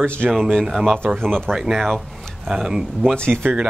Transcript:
First gentleman, I'll throw him up right now. Once he figured